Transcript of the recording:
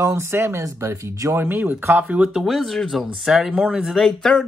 Sam is, but if you join me with Coffee with the Wizards on Saturday mornings at 8:30,